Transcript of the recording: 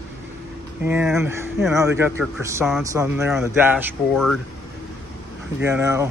And, you know, they got their croissants on there on the dashboard, you know.